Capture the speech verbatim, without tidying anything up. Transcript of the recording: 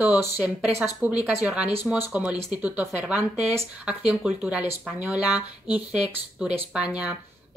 Empresas públicas y organismos como el Instituto Cervantes, Acción Cultural Española, ICEX, Turespaña.